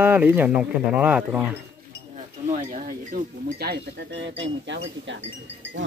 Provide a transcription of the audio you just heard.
Lý nhỏ nông cái nó là tụi nó. Tụi nó giờ thì tôi cũng muốn trái phải tay một trái với chị.